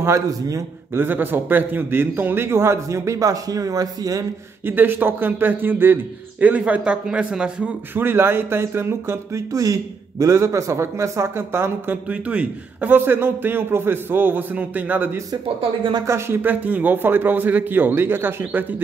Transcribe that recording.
Rádiozinho, beleza, pessoal? Pertinho dele. Então ligue o rádiozinho bem baixinho em um FM e deixe tocando pertinho dele. Ele vai estar começando a churilhar e tá entrando no canto do Ituí. Beleza, pessoal? Vai começar a cantar no canto do Ituí. Mas você não tem um professor, você não tem nada disso, você pode estar ligando a caixinha pertinho, igual eu falei pra vocês aqui, ó. Liga a caixinha pertinho dele.